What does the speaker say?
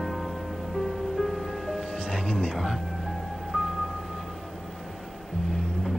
Just hang in there, all right?